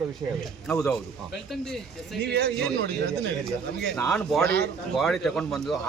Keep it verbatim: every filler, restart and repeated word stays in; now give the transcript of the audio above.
ಹೌದೌದು. ನೀವು ಏನ್ ನೋಡಿದ್ರಿ ಅದನ್ನ ಹೇಳಿ ಸರ್ ನಮಗೆ. ನಾನು ಬಾಡಿ ಬಾಡಿ ತಗೊಂಡು ಬಂದು.